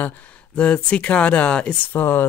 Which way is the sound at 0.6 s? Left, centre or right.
Centre.